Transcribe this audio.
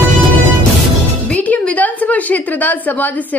BTM ವಿಧಾನಸಭಾ ಕ್ಷೇತ್ರದ ಸಮಾಜ.